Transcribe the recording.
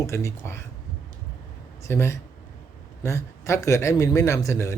ดกันดีกว่า ใช่ไหม นะถ้าเกิดแอดมินไม่นำเสนอ